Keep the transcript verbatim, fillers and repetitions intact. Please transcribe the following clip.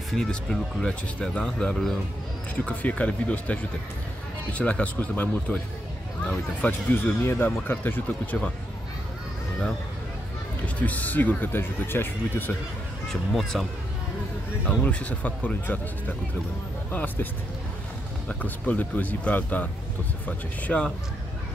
Infinit despre lucrurile acestea, da? Dar uh, știu că fiecare video o să te ajute. Special dacă asculti de mai multe ori. Da, uite, îmi faci views-uri mie, dar măcar te ajută cu ceva. Da? Că știu sigur că te ajută. Ce aș fi vrut eu să... Ce moț am. Am nu reușit să fac părul niciodată să stea cum trebuie. Asta este. Dacă îl spăl de pe o zi pe alta, tot se face așa.